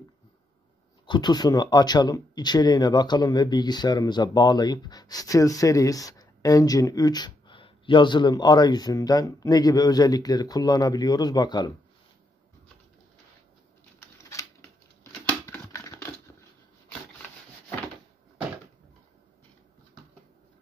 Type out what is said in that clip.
Kutusunu açalım, içeriğine bakalım ve bilgisayarımıza bağlayıp SteelSeries Engine 3 yazılım arayüzünden ne gibi özellikleri kullanabiliyoruz bakalım.